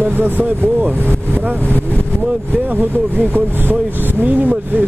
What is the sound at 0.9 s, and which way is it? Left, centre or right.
Speech, left.